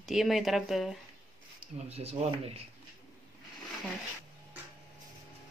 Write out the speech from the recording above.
ديما يضرب.